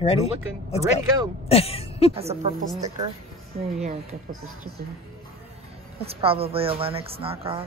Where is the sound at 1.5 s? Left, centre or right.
Left.